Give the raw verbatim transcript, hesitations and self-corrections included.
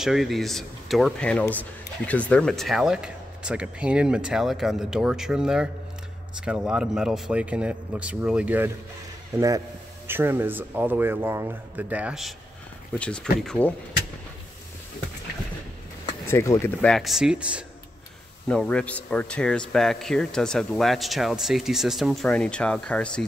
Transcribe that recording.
Show you these door panels because they're metallic. It's like a painted metallic on the door trim there. It's got a lot of metal flake in it. Looks really good. And that trim is all the way along the dash, which is pretty cool. Take a look at the back seats. No rips or tears back here. It does have the latch child safety system for any child car seat.